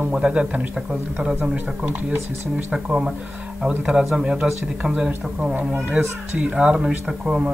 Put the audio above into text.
و دغه ته نوشته کوم. دلته راځم، نوشته کوم TSCC نوشته کوم، او دلته راځم، ادرس چې د کوم ځای نوشته کوم، STR نوشته کوم.